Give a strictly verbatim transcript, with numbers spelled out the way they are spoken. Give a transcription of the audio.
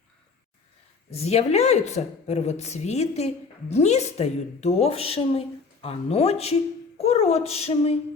З'являються первоцвіти, дні стають довшими, а ночі коротшими.